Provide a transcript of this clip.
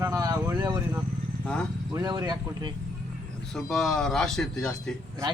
ಅಣ್ಣ, ಒಳ್ಳೆ ಊರಿನ? ಹಾಂ. ಒಳ್ಳೆ ಊರು ಯಾಕೆ ಕೊಟ್ರಿ? ಸ್ವಲ್ಪ ರಾಶಿ ಇತ್ತು ಜಾಸ್ತಿ.